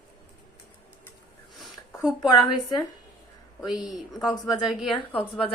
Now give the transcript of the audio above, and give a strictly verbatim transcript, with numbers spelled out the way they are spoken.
খুব পড়া হয়েছে ওই কক্সবাজার গিয়া, কক্সবাজার।